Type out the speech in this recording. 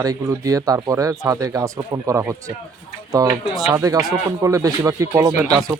এগুলো দিয়ে তারপরে ছাদে গাছ রোপণ করা হচ্ছে। তো ছাদে গাছ রোপণ করলে বেশিরভাগই কলমের গাছ।